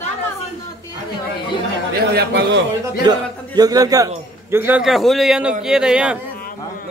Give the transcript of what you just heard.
Viejo ya pagó. Yo creo que Julio ya no quiere ya.